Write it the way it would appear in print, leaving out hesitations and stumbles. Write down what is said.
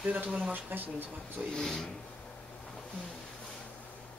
Will darüber nochmal sprechen, so ähnlich.